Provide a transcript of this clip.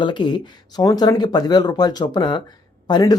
సంవత్సరానికి 10,000 రూపాయల చొప్పున 12.